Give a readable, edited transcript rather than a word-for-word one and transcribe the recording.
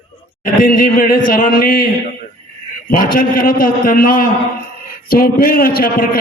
जतीनजी मेढे सरांनी भाषण करत असताना चौफेर अशा प्रकारे.